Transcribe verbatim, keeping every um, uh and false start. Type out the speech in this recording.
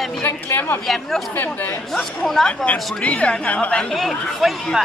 Den glemmer vi Jamen, nu skulle hun, nu skulle hun op over skyerne og være helt fri for.